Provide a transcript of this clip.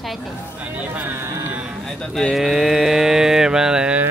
เย้มาแล้ว